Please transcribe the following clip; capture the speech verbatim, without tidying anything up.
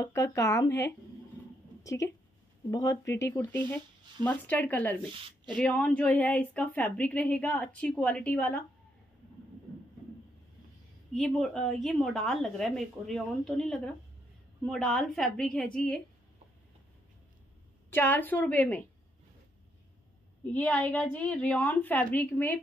का काम है, ठीक है। बहुत प्रिटी कुर्ती है, मस्टर्ड कलर में, रेयॉन जो है इसका फैब्रिक रहेगा, अच्छी क्वालिटी वाला। ये ये मोडाल लग रहा है मेरे को, रेयॉन तो नहीं लग रहा, मोडाल फैब्रिक है जी ये। चार सौ रुपये में ये आएगा जी, रेयॉन फैब्रिक में।